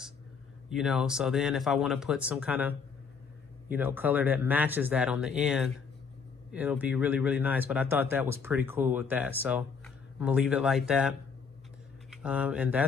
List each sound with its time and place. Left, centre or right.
0.7 s speech: centre